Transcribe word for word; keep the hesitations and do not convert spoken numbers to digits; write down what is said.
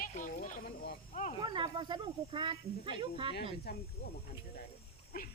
โอ้แต่มันออก คนน่ะฟังสะดุ้งกูขาดให้ยุขาดนั่น ซ้ำตัวมาหันเสียดาย.